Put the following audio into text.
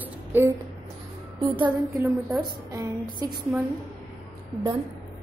It 2000 kilometers and 6 months done.